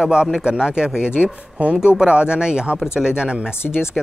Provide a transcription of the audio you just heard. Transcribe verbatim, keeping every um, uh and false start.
अब आपने करना क्या है भैया जी, होम के ऊपर आ जाना है, यहाँ पर चले जाना है मैसेजेस के।